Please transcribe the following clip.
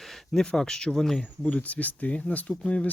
Не факт, що вони будуть цвісти наступної весни.